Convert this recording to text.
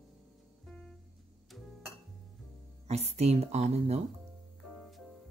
Our steamed almond milk.